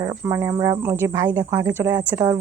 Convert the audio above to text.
মানে আমরা ওই যে ভাই দেখো আগে চলে যাচ্ছে, তারপর।